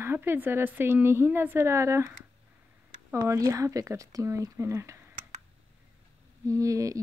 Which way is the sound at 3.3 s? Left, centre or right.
Right.